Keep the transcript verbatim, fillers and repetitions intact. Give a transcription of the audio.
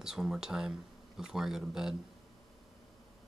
This one more time before I go to bed.